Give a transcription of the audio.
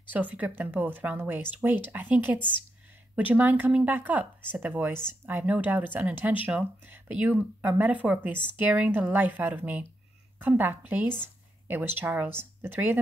Sophy gripped them both round the waist. "Wait, I think it's—" "Would you mind coming back up?" said the voice. "I have no doubt it's unintentional, but you are metaphorically scaring the life out of me. Come back, please." It was Charles. The three of them.